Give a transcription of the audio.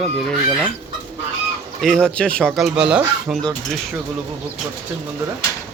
বেরিয়ে গেলাম। এই হচ্ছে সকালবেলা সুন্দর দৃশ্যগুলো উপভোগ করছেন বন্ধুরা।